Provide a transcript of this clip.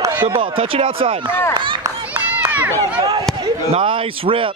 Good ball. Touch it outside. Nice rip.